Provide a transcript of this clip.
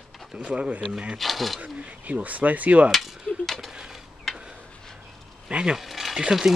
Don't fuck with him, man. He will slice you up. Manuel, do something.